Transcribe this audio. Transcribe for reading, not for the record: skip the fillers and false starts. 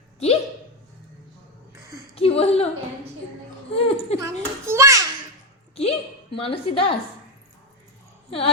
কি কি বললো? কি মানসী দাস?